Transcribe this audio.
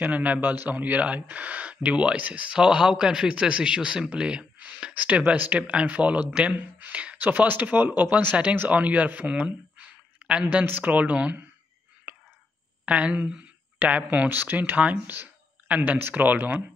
Enables on your devices. So how can fix this issue? Simply step by step and follow them. So first of all, open settings on your phone and then scroll down and tap on screen times and then scroll down.